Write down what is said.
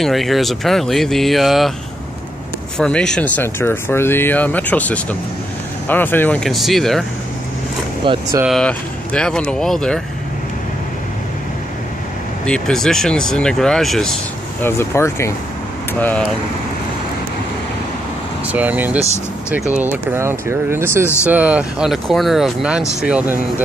Right here is apparently the formation center for the metro system. I don't know if anyone can see there, but they have on the wall there the positions in the garages of the parking. So I mean, just take a little look around here, and this is on the corner of Mansfield and